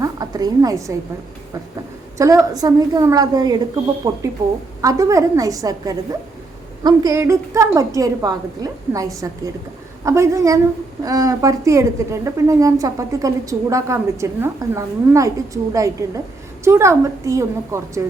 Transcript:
അത്രയും നൈസായി പരത്തുക. ചില സമയത്ത് നമ്മളത് എടുക്കുമ്പോൾ പൊട്ടിപ്പോവും, അതുവരെ നൈസാക്കരുത്. നമുക്ക് എടുക്കാൻ പറ്റിയ ഒരു പാകത്തിൽ നൈസാക്കി എടുക്കുക. അപ്പോൾ ഇത് ഞാൻ പരത്തിയെടുത്തിട്ടുണ്ട്. പിന്നെ ഞാൻ ചപ്പാത്തി കല്ല് ചൂടാക്കാൻ വെച്ചിരുന്നു. അത് നന്നായിട്ട് ചൂടായിട്ടുണ്ട്. ചൂടാകുമ്പോൾ തീ ഒന്ന് കുറച്ച്.